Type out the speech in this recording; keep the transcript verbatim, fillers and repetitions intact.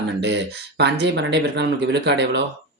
பன்னெண்டு. இப்போ அஞ்சையும் பன்னெண்டே பெருக்கினா நம்மளுக்கு விழுக்காடு எவ்வளோ?